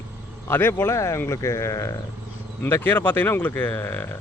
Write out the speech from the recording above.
அதே போல் உங்களுக்கு இந்த கீரை பார்த்தீங்கன்னா உங்களுக்கு.